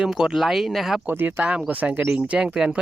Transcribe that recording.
ลืมกดไลค์นะครับ กดติดตามกดสั่นกระดิ่งแจ้งเตือนเพื่อ